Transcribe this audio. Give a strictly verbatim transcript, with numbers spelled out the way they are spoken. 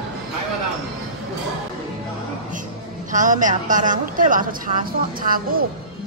다음에 아빠랑 호텔 와서 자서, 자고.